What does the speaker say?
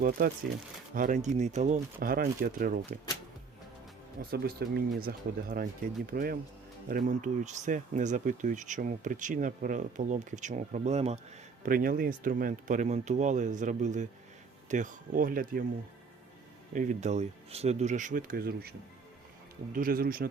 Експлуатації, гарантійний талон, гарантія 3 роки. Особисто в мені заходить гарантія Дніпро М. Ремонтують все, не запитують, в чому причина поломки, в чому проблема. Прийняли інструмент, поремонтували, зробили техогляд йому і віддали. Все дуже швидко і зручно. Дуже зручно.